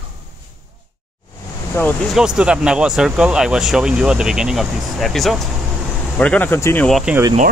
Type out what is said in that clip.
So this goes to that Nagoa circle I was showing you at the beginning of this episode. We're gonna continue walking a bit more.